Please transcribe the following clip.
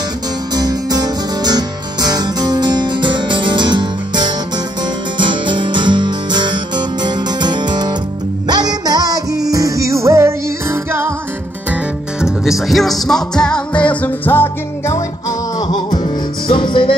Maggie, Maggie, where you gone? This here a small town, there's some talking going on. Some say that.